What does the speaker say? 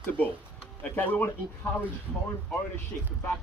Okay, we want to encourage home ownership back.